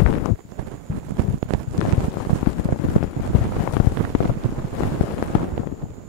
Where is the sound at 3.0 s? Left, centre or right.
Left.